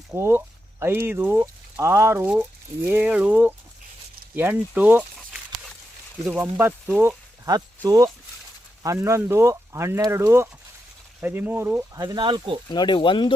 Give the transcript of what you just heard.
4, 5, 6, 7, 8, ಇದು 9, 10, 11, 12, 13, 14. ನೋಡಿ, ಒಂದು.